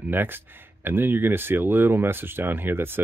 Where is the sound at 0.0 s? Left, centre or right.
Right.